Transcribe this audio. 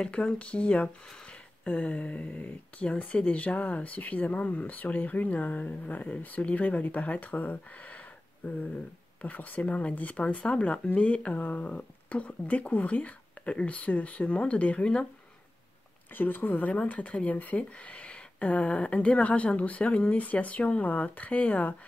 Quelqu'un qui en sait déjà suffisamment sur les runes, ce livret va lui paraître pas forcément indispensable, mais pour découvrir ce monde des runes, je le trouve vraiment très très bien fait. Un démarrage en douceur, une initiation très